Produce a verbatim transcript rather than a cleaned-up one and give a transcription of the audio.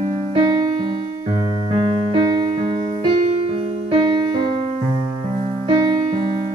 (no speech)